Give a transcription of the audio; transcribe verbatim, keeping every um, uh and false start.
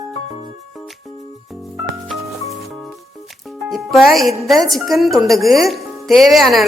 இப்போ இந்த சிக்கன் துண்டுக்கு தேவையான.